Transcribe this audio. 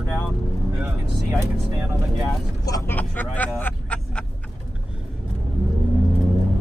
Down, and you can see I can stand on the gas. The truck moves right up.